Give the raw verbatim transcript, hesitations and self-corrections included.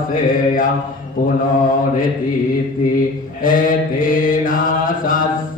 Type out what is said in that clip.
Seyam punoreti etena.